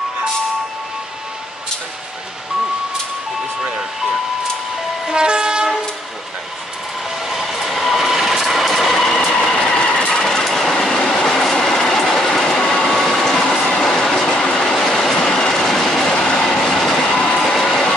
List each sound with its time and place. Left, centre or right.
5.0 s train: right
7.2 s vehicle: centre
8.9 s train: centre
10.1 s train: centre
10.7 s train: centre
14.3 s train: left
14.6 s train: centre